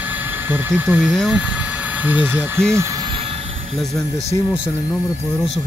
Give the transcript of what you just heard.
Cortito video, y desde aquí les bendecimos en el nombre poderoso.